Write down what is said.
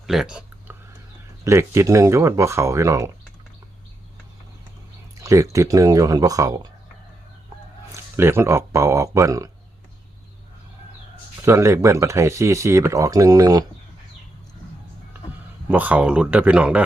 เลขติดหนึ่งอยู่มันบ่เข้าพี่น้อง เลขติดหนึ่งอยู่หันบ่เข้า เลขมันออกเป่าออกเบิ้ล ส่วนเลขเบิ้ลบัดให้44บัดออก11บ่เข้าหลุดเด้อพี่น้องเด้อ